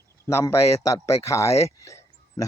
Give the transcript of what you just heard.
นำไปตัดไปขาย